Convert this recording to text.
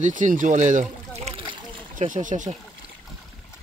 Di chin jo le do. Cha, cha, cha, cha.